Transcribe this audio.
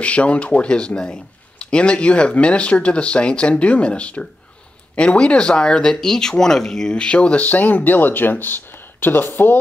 Shown toward his name, in that you have ministered to the saints and do minister. And we desire that each one of you show the same diligence to the full.